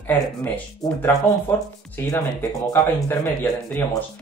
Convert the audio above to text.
Air Mesh Ultra Comfort. Seguidamente, como capa intermedia tendríamos